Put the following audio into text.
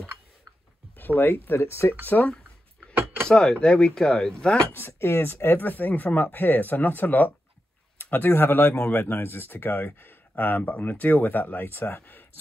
Plate that it sits on. So there we go. That is everything from up here. So not a lot. I do have a load more red noses to go, but I'm going to deal with that later.